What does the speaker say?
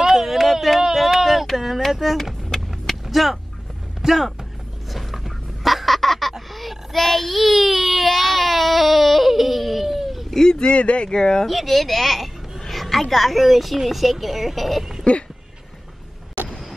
Jump, jump. Say yay! You did that, girl. You did that. I got her when she was shaking her head.